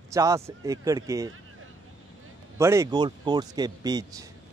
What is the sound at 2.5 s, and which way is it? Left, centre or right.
Speech, centre.